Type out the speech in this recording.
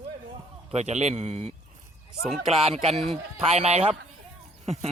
เพื่อจะเล่น สงกรานต์กันภายในครับ